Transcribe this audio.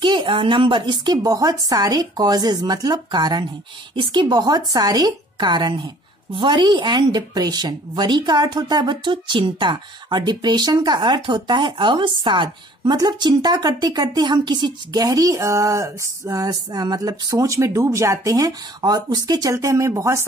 इसके बहुत सारे कॉजेज मतलब कारण हैं, इसके बहुत सारे कारण हैं। Worry and depression, worry का अर्थ होता है बच्चों चिंता और डिप्रेशन का अर्थ होता है अवसाद। मतलब चिंता करते करते हम किसी गहरी मतलब सोच में डूब जाते हैं और उसके चलते हमें बहुत।